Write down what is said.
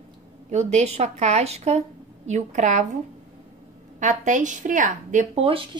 Eu deixo a casca e o cravo até esfriar. Depois que